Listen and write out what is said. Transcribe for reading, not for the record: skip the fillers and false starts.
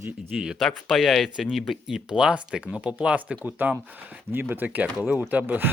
дію. Так впаяється ніби і пластик, але по пластику там ніби таке, коли у тебе.